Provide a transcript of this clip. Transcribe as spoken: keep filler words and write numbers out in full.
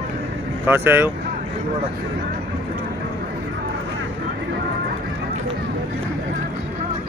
कहाँ से आए हो?